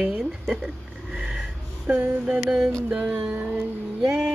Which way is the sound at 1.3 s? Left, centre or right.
Right.